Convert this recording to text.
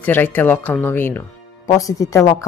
Degustirajte lokalno vino. Posetite lokalne.